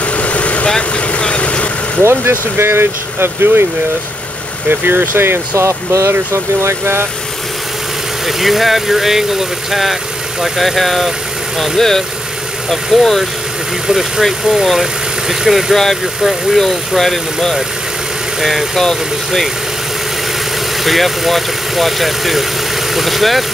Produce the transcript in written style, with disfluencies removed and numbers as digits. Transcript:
Back to the front of the truck. One disadvantage of doing this, if you're saying soft mud or something like that, if you have your angle of attack like I have on this, of course, if you put a straight pull on it, it's going to drive your front wheels right in the mud and cause them to sink. So you have to watch that too. With the snatch